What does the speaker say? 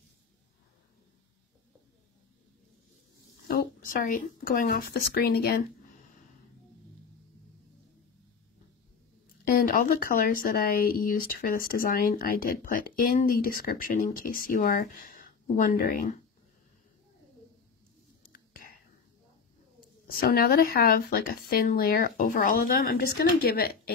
Oh, sorry, going off the screen again. And all the colors that I used for this design, I did put in the description in case you are wondering. Okay. So now that I have like a thin layer over all of them, I'm just going to give it